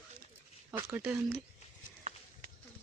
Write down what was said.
ఒక్కటే ఉంది.